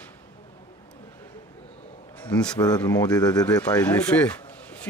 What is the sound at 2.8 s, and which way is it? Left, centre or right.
Speech, centre.